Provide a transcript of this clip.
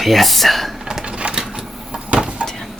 Yes.